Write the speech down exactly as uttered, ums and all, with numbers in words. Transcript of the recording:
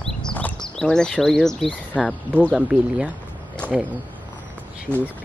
I wanna show you, this is a bougainvillea, and she is